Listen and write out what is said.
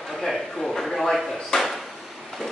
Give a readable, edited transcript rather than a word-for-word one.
Okay, cool. You're gonna like this.